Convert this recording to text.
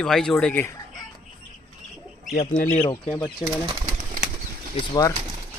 भाई जोड़े के ये अपने लिए रोके हैं बच्चे मैंने इस बार।